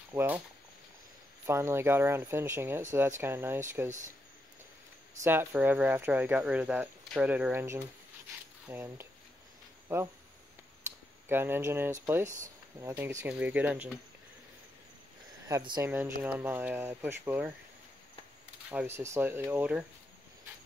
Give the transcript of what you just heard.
Well, finally got around to finishing it, so that's kind of nice because sat forever after I got rid of that Predator engine, and well, got an engine in its place, and I think it's going to be a good engine. Have the same engine on my push blower, obviously slightly older.